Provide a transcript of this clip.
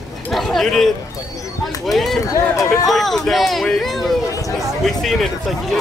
You did way too. Oh, his brake was down way too early. We seen it. It's like you hit.